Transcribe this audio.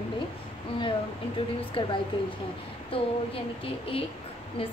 में इंट्रोड्यूस करवाई गई हैं। तो यानी कि एक।